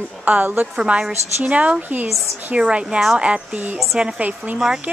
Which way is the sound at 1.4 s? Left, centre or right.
Right.